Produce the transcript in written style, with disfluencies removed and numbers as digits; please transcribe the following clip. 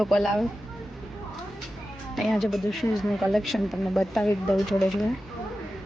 Call આવે. અહીંયા જે બધું શૂઝનું કલેક્શન તમને બતાવી જ દઉં જોડે જોડે.